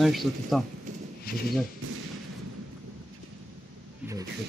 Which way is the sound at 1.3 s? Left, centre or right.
Left.